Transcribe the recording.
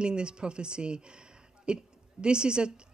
This prophecy. This is a